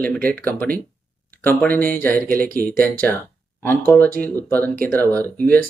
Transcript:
Limited कंपनीने जाहीर केले की त्यांच्या ऑन्कॉलॉजी उत्पादन केंद्रावर US.